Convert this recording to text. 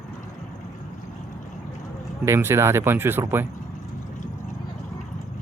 डेमसी 10 ते 25 रुपये.